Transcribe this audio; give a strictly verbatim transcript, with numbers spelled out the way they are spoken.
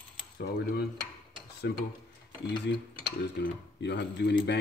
So all we're doing, simple, easy. We're just gonna, you don't have to do any banging.